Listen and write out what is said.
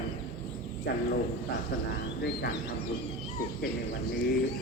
จรรโลงศาสนาด้วยการทำบุญเช่นในวันนี้